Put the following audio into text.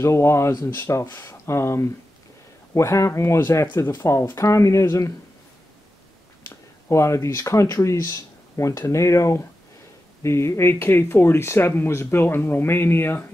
The laws and stuff. What happened was after the fall of communism, a lot of these countries went to NATO. The AK-47 was built in Romania.